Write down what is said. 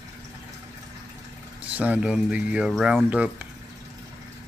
Signed on the Roundup.